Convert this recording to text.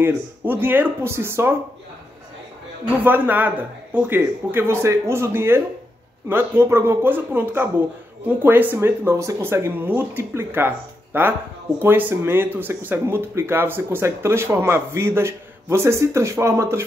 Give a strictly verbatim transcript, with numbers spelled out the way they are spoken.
O dinheiro por si só não vale nada. Por quê? Porque você usa o dinheiro, não é, compra alguma coisa, pronto, acabou. Com o conhecimento não, você consegue multiplicar, tá? O conhecimento você consegue multiplicar, você consegue transformar vidas, você se transforma, transforma.